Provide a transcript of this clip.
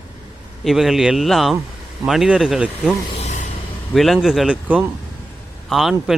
இவைகள் எல்லாம் மனிதர்களுக்கும் விலங்குகளுக்கும் ஆண் பெண்.